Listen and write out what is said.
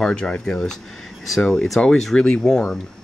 Hard drive goes. So it's always really warm.